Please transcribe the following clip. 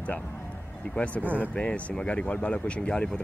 Di questo cosa ne pensi? Magari qua al Ballo coi Cinghiali potrebbe.